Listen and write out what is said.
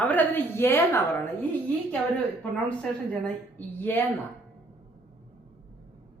അവരതിന് ഏന്നാ പറയണത്. ഈ ഈക്ക് അവർ പ്രൊനൗൺസിയേഷൻ ചെയ്യണ ഏന്നാ.